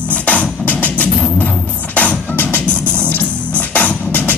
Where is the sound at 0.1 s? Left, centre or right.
Left.